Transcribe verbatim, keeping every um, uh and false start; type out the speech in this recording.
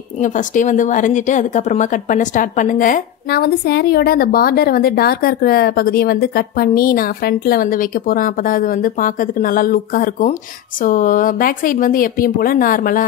ஃபஸ்ட்டே வந்து வரைஞ்சிட்டு அதுக்கப்புறமா கட் பண்ண ஸ்டார்ட் பண்ணுங்கள். நான் வந்து சாரியோட அந்த பார்டரை வந்து டார்க்காக இருக்கிற பகுதியை வந்து கட் பண்ணி நான் ஃப்ரண்ட்டில் வந்து வைக்க போகிறேன். அப்போ தான் அது வந்து பார்க்கறதுக்கு நல்லா லுக்காக இருக்கும். So back side வந்து எப்பயும் போல் நார்மலாக.